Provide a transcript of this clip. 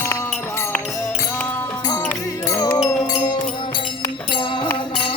Narayana Hari Om.